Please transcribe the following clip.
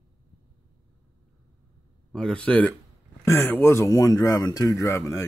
Like I said, it was a one driving, two driving